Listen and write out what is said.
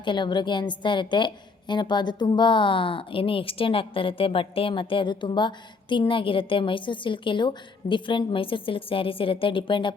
ಕೆಲವೊಬ್ರಿಗೆ ಅನಿಸ್ತಾ ಇರುತ್ತೆ, ಏನಪ್ಪ ಅದು ತುಂಬ ಏನು ಎಕ್ಸ್ಟೆಂಡ್ ಆಗ್ತಾ ಇರುತ್ತೆ ಬಟ್ಟೆ, ಮತ್ತು ಅದು ತುಂಬ ತಿನ್ನಾಗಿರುತ್ತೆ. ಮೈಸೂರು ಸಿಲ್ಕಲ್ಲೂ ಡಿಫ್ರೆಂಟ್ ಮೈಸೂರು ಸಿಲ್ಕ್ ಸ್ಯಾರೀಸ್ ಇರುತ್ತೆ, ಡಿಪೆಂಡ್.